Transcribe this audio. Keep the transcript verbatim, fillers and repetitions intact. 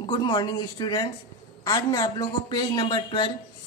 Good morning students, आज मैं आप लोगों को page number twelve.